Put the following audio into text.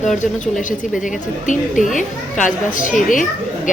দেওয়ার জন্য চলে এসেছি, বেজে গেছে 3টে। কাজ বাজ সেরে।